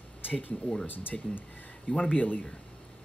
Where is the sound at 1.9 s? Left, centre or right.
Left.